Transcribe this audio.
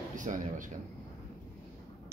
Bir saniye başkanım.